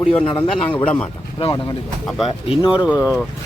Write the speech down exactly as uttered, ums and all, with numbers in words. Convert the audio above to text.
இப்படி ஒன்று நடந்தால் நாங்கள் விட மாட்டோம். விட மாட்டோம் கண்டிப்பாக. அப்போ இன்னொரு.